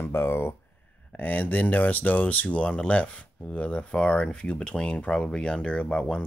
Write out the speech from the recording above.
And then there's those who are on the left, who are the far and few between, probably under about one.